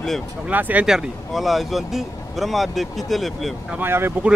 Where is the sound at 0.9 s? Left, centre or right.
Centre.